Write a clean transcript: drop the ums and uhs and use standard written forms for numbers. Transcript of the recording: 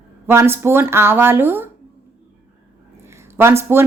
1 spoon ఆవాలు, 1 spoon.